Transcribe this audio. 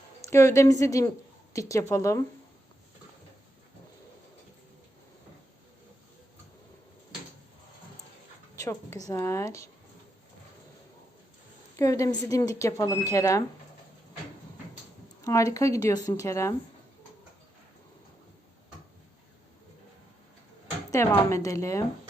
Gövdemizi dimdik yapalım. Çok güzel. Gövdemizi dimdik yapalım Kerem. Harika gidiyorsun Kerem. Devam edelim.